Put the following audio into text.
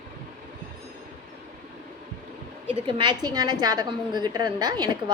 இதுக்கு மேட்சிங்கான ஜாதகம் உங்ககிட்ட இருந்தால் எனக்கு.